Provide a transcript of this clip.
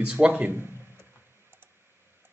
It's working.